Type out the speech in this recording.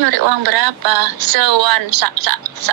Nyuri uang berapa? Sewan sak sak sak.